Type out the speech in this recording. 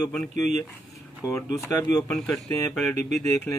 Open की हुई है और दूसरा भी ओपन करते हैं। पहले डिब्बी देख लें।